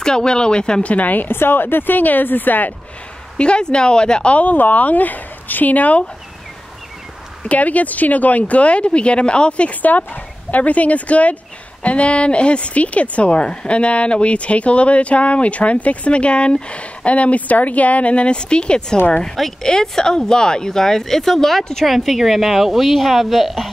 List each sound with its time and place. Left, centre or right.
0.0 s speech: centre
0.8 s speech: left
1.3 s a woman's voice: left
3.3 s speech: left
4.3 s speech: left
7.4 s a woman's voice: left
9.8 s a woman's voice: left; by 21.8 s centre
21.8 s a woman's voice: centre